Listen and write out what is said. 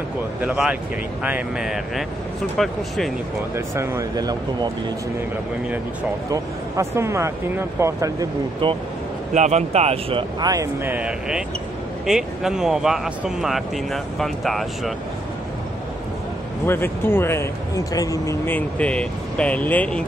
Della Valkyrie AMR sul palcoscenico del Salone dell'Automobile Ginevra 2018, Aston Martin porta al debutto la Vantage AMR e la nuova Aston Martin Vantage. Due vetture incredibilmente belle.